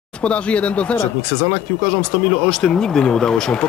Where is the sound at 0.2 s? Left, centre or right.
Left.